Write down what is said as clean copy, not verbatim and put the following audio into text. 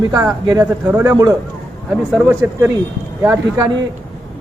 भूमिका घेण्याचं ठरवल्यामुळं आम्ही सर्व शेतकरी या ठिकाणी.